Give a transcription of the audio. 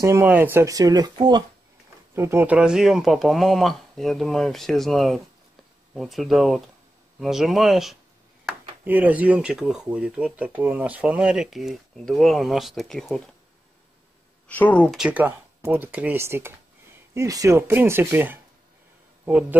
Снимается все легко. Тут вот разъем папа, мама. Я думаю, все знают. Вот сюда вот нажимаешь, и разъемчик выходит. Вот такой у нас фонарик и два у нас таких вот шурупчика под крестик. И все, в принципе, вот.